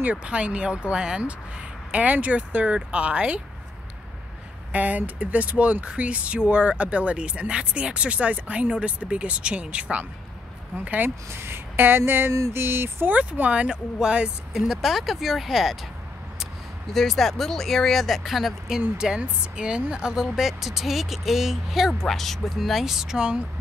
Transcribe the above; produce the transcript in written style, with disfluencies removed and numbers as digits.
Your pineal gland and your third eye, and this will increase your abilities. And that's the exercise I noticed the biggest change from. Okay. And then the fourth one was in the back of your head. There's that little area that kind of indents in a little bit, to take a hairbrush with nice strong